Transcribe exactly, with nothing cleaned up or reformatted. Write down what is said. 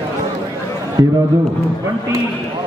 ఈరోజు ట్వంటీ.